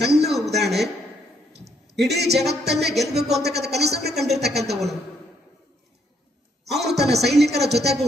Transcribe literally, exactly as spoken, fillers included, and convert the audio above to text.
ಸಣ್ಣ ಉದಾಹರಣೆ, ಇಡೀ ಜಗತ್ತನ್ನೇ ಗೆಲ್ಲಬೇಕು ಅಂತಕ್ಕಂಥ ಕನಸನ್ನು ಕಂಡಿರ್ತಕ್ಕಂಥವನು. ಅವನು ತನ್ನ ಸೈನಿಕರ ಜೊತೆಗೂ.